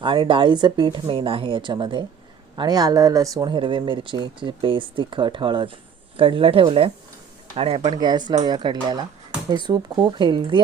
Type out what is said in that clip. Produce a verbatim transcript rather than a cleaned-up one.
आणि डाळीचं पीठ मेन आहे याच्यामध्ये. आणि आलं, लसूण, हिरवी मिरचीची पेस्ट, तिखट, हळद. कडलं ठेवलं आहे आणि आपण गॅस लावूया कडल्याला. हे सूप खूप हेल्दी.